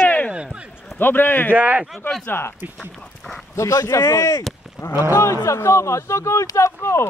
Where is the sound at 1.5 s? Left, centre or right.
Right.